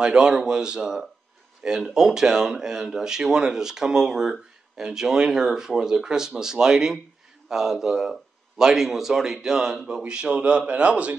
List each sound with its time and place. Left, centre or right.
0.0 s a man's voice: centre